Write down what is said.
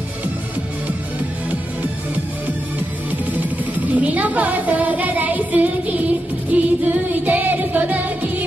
君のことが大好き、気づいてるこの気。